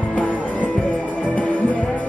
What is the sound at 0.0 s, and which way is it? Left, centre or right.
Music, left.